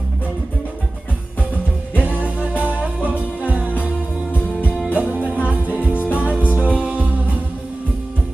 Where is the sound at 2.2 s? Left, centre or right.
Right.